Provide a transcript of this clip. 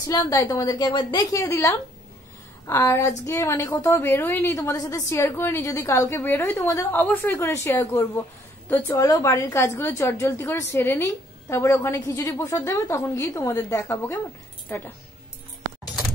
ছিলাম, তাই তোমাদেরকে একবার দেখিয়ে দিলাম। আর আজকে মানে কোথাও বেরোইনি, তোমাদের সাথে শেয়ার করিনি। যদি কালকে বেরোই তোমাদের অবশ্যই করে শেয়ার করব। তো চলো বাড়ির কাজগুলো চটজলদি করে সেরে নিই, তারপরে ওখানে খিচুড়ি প্রসাদ দেবে, তখন গিয়ে তোমাদের দেখাবো, কেমন? টাটা।